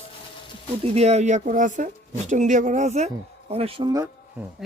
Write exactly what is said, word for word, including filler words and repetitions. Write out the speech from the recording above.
পুঁতি দিয়ে ইয়া করা আছে, স্টোন দিয়ে করা আছে, অনেক সুন্দর।